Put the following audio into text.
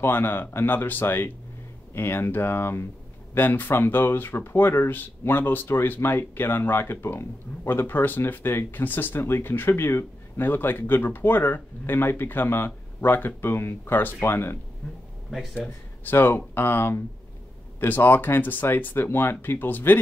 On another site, and then from those reporters, one of those stories might get on Rocketboom. Or the person, if they consistently contribute and they look like a good reporter, they might become a Rocketboom correspondent. Makes sense. So there's all kinds of sites that want people's